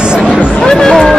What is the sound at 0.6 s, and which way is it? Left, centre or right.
Speech, centre.